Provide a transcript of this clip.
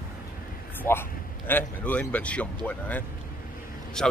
¡Fua! Menuda inversión buena, ¿eh?